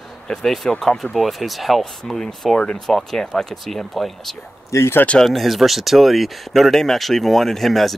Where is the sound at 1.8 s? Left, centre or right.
Centre.